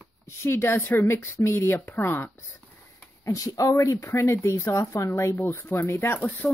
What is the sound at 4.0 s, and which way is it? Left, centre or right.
Speech, left.